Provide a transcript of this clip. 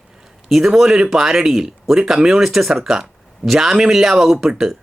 ഇതുപോലൊരു പാരഡിയിൽ ഒരു കമ്മ്യൂണിസ്റ്റ് സർക്കാർ ജാമ്യമില്ലാ വകുപ്പിട്ട്.